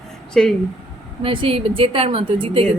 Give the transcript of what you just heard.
সেই মানে সেই জেতার মতো জিতে।